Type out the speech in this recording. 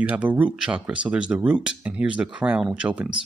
You have a root chakra. So there's the root, and here's the crown, which opens.